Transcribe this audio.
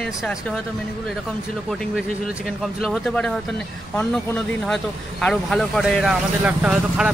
এসে আজকে হয়তো মেনুগুলো এরকম ছিল, কোটিং বেশি ছিল, চিকেন কম ছিল, হতে পারে হয়তো অন্য কোনো দিন হয়তো আরও ভালো করে এরা, আমাদের লাকটা হয়তো খারাপ।